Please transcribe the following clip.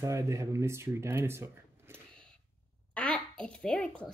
They have a mystery dinosaur. It's very close.